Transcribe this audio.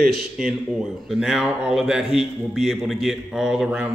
Fish in oil. But now all of that heat will be able to get all around.